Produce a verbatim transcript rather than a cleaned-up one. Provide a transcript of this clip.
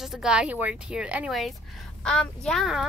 Just a guy, he worked here. Anyways, um, yeah.